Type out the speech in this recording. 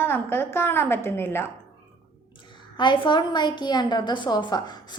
നമുക്കത് കാണാൻ പറ്റുന്നില്ല. I found my key under the sofa.